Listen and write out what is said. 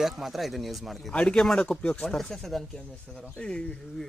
ಮಾತ್ರ ಇದನ್ನ ಯೂಸ್ ಮಾಡ್ತೀವಿ. ಅಡಿಗೆ ಮಾಡಕ್ಕೆ ಉಪಯೋಗಿಸ್ತಾರೆ. వంట చేసేదానికి ఏం చేస్తారు?